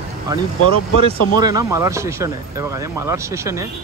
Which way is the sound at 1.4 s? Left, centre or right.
Centre.